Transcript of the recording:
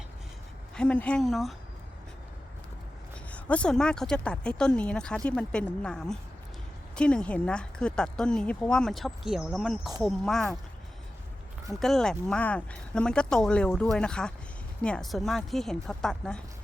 ให้มันแห้งเนาะ ว่าส่วนมากเขาจะตัดไอ้ต้นนี้นะคะ ที่มันเป็นหนามๆที่หนึ่งเห็นนะคือตัดต้นนี้เพราะว่ามันชอบเกี่ยวแล้วมันคมมาก มันก็แหลมมาก แล้วมันก็โตเร็วด้วยนะคะ เนี่ยส่วนมากที่เห็นเขาตัดนะ